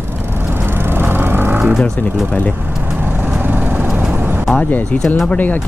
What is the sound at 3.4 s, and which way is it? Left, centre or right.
Vehicle, right.